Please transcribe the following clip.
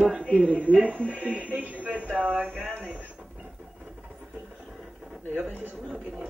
Ihre Löwen. Ich bedauere gar nichts. Naja, aber es ist unangenehm.